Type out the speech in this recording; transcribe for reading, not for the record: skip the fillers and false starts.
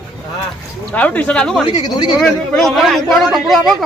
તારું T shirt આલું. દોરી કે દોરી કે પેલો ઉપર મૂકવાનો કપડો આપો.